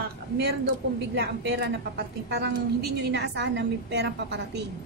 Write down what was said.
Meron daw pong bigla ang pera na paparating. Parang hindi nyo inaasahan na may perang paparating.